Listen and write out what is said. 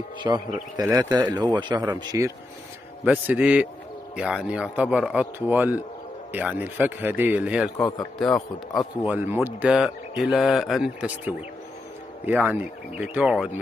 شهر 3 اللي هو شهر مشير. بس دي يعني يعتبر أطول، يعني الفاكهة دي اللي هي الكاكا بتاخد أطول مدة إلى أن تستوي، يعني بتقعد.